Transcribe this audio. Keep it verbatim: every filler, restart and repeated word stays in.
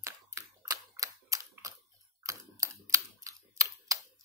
(no speech)